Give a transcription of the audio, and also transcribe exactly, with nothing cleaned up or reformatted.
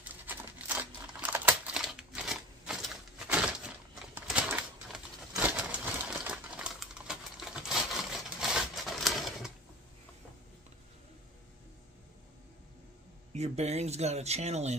Your bearing's got a channel in.